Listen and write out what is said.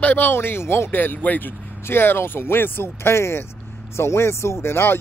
Baby, I don't even want that waitress. She had on some windsuit pants, some windsuit, and all.